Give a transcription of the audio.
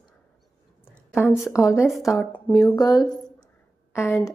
Fans always thought Mewgulf and